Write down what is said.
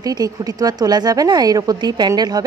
এই খুঁটি তো আর তোলা যাবে না, এর ওপর দিয়ে প্যান্ডেল হবে।